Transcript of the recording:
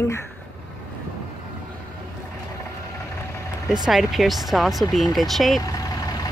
This side appears to also be in good shape.